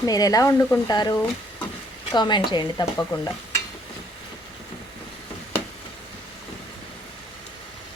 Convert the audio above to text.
మీరు ఎలా వండుకుంటారు? కామెంట్ చేయండి తప్పకుండా.